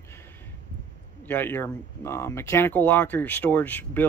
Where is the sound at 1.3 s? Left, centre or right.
Centre.